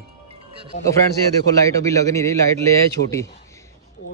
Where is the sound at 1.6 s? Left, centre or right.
Centre.